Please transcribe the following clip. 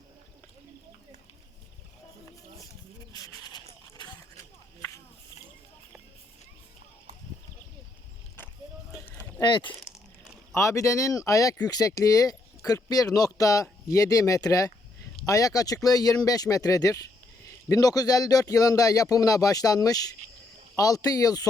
Evet. Abidenin ayak yüksekliği 41.7 metre. Ayak açıklığı 25 metredir. 1954 yılında yapımına başlanmış. 6 yıl